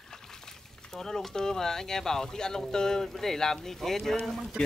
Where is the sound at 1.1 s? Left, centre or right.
Centre.